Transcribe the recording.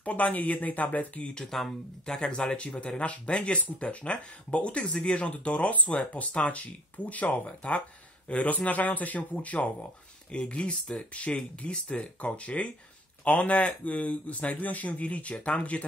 Podanie jednej tabletki, czy tam tak jak zaleci weterynarz, będzie skuteczne, bo u tych zwierząt dorosłe postaci płciowe, tak, rozmnażające się płciowo, glisty psiej, glisty kociej, one znajdują się w jelicie, tam gdzie ten